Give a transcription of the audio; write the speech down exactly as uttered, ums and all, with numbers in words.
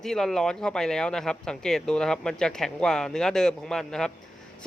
ที่ร้อนๆเข้าไปแล้วนะครับ สังเกตดูนะครับ มันจะแข็งกว่าเนื้อเดิมของมันนะครับ